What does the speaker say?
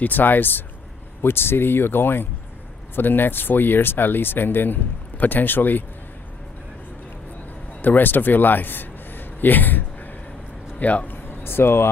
Decides which city you are going for the next 4 years at least, and then potentially the rest of your life. Yeah. So.